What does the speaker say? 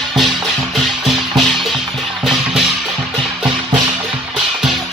(no speech)